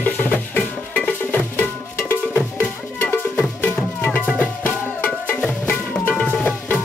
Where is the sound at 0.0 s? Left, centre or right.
Left.